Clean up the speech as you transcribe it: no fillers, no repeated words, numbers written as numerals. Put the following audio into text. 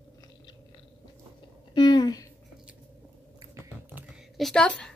This stuff.